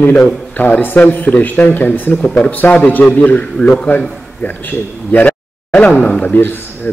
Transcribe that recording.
O tarihsel süreçten kendisini koparıp sadece bir lokal, yani yerel anlamda bir